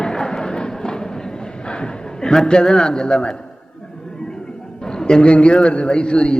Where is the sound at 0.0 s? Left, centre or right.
Centre.